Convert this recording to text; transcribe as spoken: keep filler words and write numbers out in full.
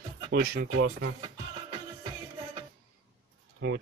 Очень классно.